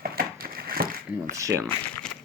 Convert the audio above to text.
От шина.